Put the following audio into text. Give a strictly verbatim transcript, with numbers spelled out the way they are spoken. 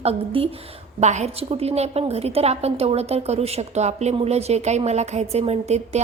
अगदी बाहेरची कुठली नाही, पण घरी तर आपण तेवढं तर करू शकतो. आपले मुलं जे काही मला खायचे म्हणते ते.